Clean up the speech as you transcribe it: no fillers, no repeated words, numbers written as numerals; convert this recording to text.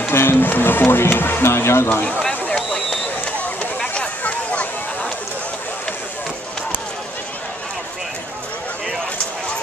10 from the 49-yard line. Over there, please. Back up.